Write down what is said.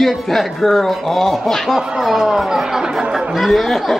Get that girl. Oh, yeah.